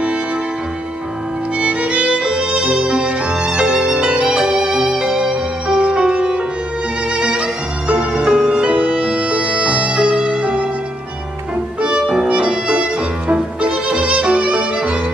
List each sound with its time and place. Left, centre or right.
1.6 s violin: right
5.3 s music: right
12.1 s music: right
13.3 s violin: right